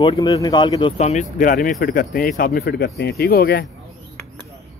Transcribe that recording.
Board की मदद से निकाल के दोस्तों हम इस गरारे में फिट करते हैं, इस हिसाब में फिट करते हैं। ठीक हो गया।